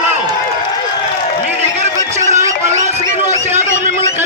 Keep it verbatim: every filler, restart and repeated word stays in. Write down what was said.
మీ దగ్గరకు వచ్చాడా పల్లా శ్రీనివాస్ యాదవ్ మిమ్మల్ని?